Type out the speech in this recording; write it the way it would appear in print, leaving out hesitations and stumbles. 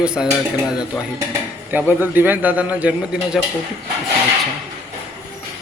साजरा केला जातो आहे. त्याबद्दल दिव्यांश दादांना जन्मदिनाच्या कोटी कोटी शुभेच्छा.